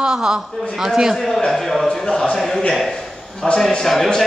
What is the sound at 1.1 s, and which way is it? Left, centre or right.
Speech, centre.